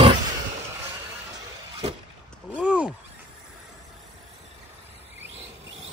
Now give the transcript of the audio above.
Woo!